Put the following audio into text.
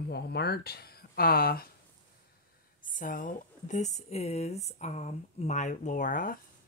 Walmart. So this is Mylora.